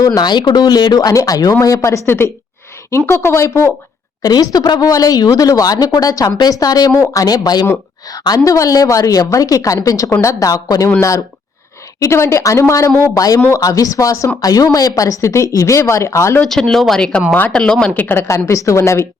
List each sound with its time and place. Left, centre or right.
0.0 s a woman's voice: left
4.2 s a woman's voice: left
11.9 s a woman's voice: left
16.5 s speech: centre
17.9 s a woman's voice: left